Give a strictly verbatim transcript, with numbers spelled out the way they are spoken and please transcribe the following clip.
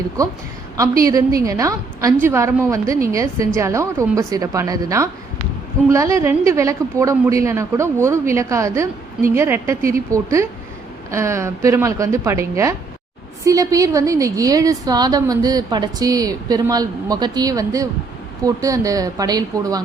இருக்கும். அப்படி இருந்தீங்கன்னா அஞ்சு வாரமும் வந்து நீங்கள் செஞ்சாலும் ரொம்ப சிறப்பானது தான். உங்களால் ரெண்டு விளக்கு போட முடியலன்னா கூட ஒரு விளக்காவது நீங்கள் ரெட்டை திரி போட்டு பெருமாளுக்கு வந்து படைங்க. சில பேர் வந்து இந்த ஏழு சாதம் வந்து படைச்சி பெருமாள் முகத்தையே வந்து போட்டு அந்த படையல் போடுவாங்க.